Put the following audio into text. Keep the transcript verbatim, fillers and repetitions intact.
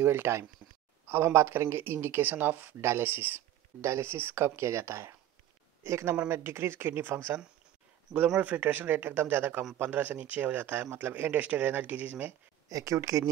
Dwell time. अब हम बात करेंगे indication of dialysis. Dialysis कब किया जाता है? एक नंबर में decrease kidney function, glomerular filtration rate एकदम ज़्यादा कम, पंद्रह से नीचे हो जाता है, मतलब and stage renal disease में, एक्यूट किडनी।